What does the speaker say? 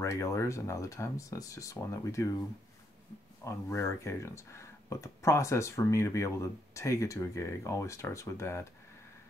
Regulars, and other times that's just one that we do on rare occasions. But the process for me to be able to take it to a gig always starts with that.